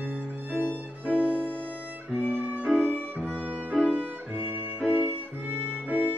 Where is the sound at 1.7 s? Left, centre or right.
Right.